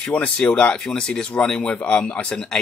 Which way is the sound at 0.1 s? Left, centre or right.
Left.